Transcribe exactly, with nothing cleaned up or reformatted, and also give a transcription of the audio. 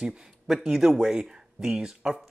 But either way, these are